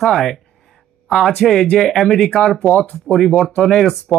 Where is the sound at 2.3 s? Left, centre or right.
Left.